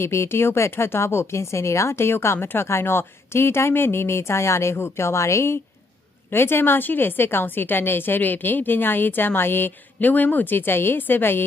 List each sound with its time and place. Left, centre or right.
0.0 s a woman's voice: left